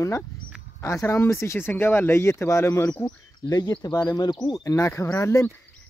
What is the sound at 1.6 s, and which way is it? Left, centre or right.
Speech, left.